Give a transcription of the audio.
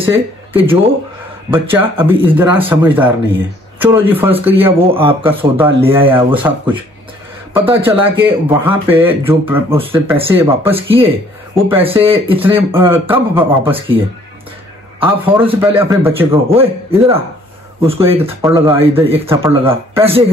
से कि जो बच्चा अभी इस तरह समझदार नहीं है। चलो जी, फर्ज करिए वो आपका सौदा ले आया, वो सब कुछ पता चला कि वहां पे जो उसने पैसे वापस किए, वो पैसे इतने कब वापस किए। आप फौरन से पहले अपने बच्चे को, ओए इधर आ, उसको एक थप्पड़ लगा, इधर एक थप्पड़ लगा, पैसे।